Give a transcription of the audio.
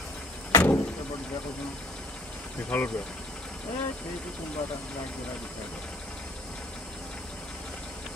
বৰ দিগদাৰ কৰিছে নহয়। বিশালৰ পৰা। এই সেইটো কোনোবা এটা লাইট জ্বলাই বিচাৰে।